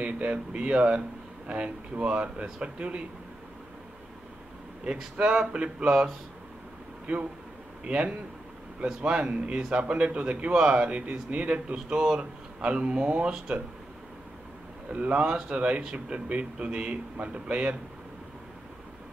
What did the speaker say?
BR and QR respectively. Extra flip-flops Qn plus 1 is appended to the QR. It is needed to store almost last right shifted bit to the multiplier.